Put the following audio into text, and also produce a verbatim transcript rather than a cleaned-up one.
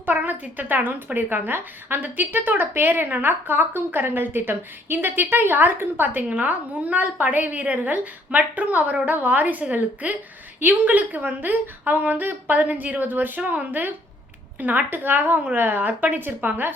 சூப்பரான திட்டத்தை அனௌன்ஸ் பண்ணியிருக்காங்க. அந்த திட்டத்தோட பேர் என்னன்னா காக்கும் கரங்கள் திட்டம். இந்த திட்டம் யாருக்குன்னு பார்த்தீங்கன்னா முன்னாள் படை வீரர்கள் மற்றும் அவரோட வாரிசுகளுக்கு. இவங்களுக்கு வந்து அவங்க வந்து பதினஞ்சு இருபது வருஷமாக வந்து நாட்டுக்காக அவங்கள அர்ப்பணிச்சிருப்பாங்க.